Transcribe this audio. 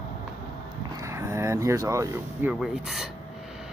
And here's all your weights.